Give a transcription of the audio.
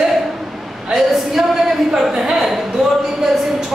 LCM लेके भी करते हैं कि 2 और 3 का एलसीएम।